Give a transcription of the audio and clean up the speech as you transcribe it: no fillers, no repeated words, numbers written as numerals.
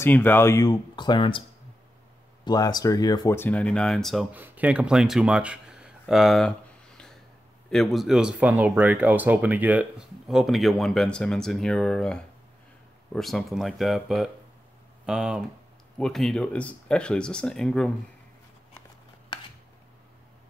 Value clearance blaster here, $14.99. So can't complain too much. It was a fun little break. I was hoping to get one Ben Simmons in here or something like that. But what can you do? Is this an Ingram?